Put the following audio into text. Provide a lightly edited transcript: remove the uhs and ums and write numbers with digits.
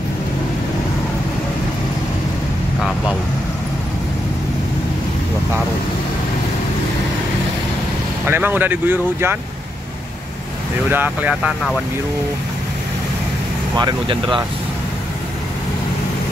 Kabau. Dua karung. Kalau emang udah diguyur hujan, ya udah kelihatan awan biru. Kemarin hujan deras.